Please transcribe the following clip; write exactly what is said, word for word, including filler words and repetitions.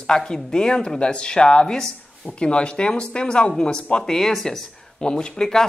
Aqui dentro das chaves, o que nós temos? Temos algumas potências, uma multiplicação.